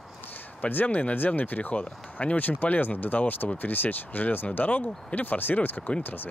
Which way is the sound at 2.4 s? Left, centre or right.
Left.